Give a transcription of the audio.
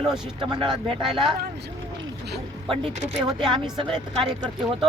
शिष्टमंडळात भेटायला पंडित तुपे होते, आम्ही सगळे कार्यकर्ते होतो.